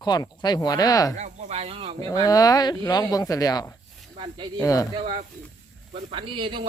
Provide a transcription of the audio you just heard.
ค้อนใส่หัวเด้อ เราบ่บายหยังหรอก เอ้ย ลองเบิ่งซะแล้ว บ้านใจดี เออ แต่ว่าเพิ่นฝันดีๆ ตรง